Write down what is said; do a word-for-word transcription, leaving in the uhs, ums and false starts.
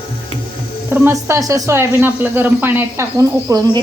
तर मस्त असं सोयाबीन आपलं गरम पाण्यात टाकून उकळून घेत.